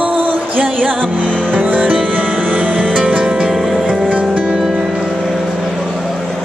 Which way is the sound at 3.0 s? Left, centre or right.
Centre.